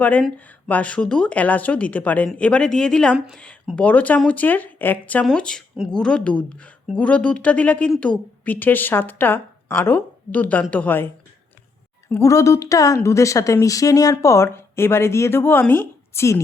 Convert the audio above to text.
পারেন বা শুধু এলাচও দিতে পারেন। এবারে দিয়ে দিলাম বড় চামচের 1 চামচ গুঁড়ো দুধ। গুঁড়ো দুধটা দিলে কিন্তু পিঠের স্বাদটা আরও দুর্দান্ত হয়। গুঁড়ো দুধটা দুধের সাথে মিশিয়ে নেওয়ার পর এবারে দিয়ে দেবো আমি চিনি।